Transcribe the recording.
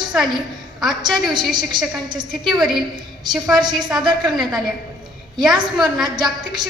साली आजच्या दिवशी शिक्षकांच्या स्थितीवरील शिफारशी सादर करण्यात आल्या. या स्मरणात जागतिक.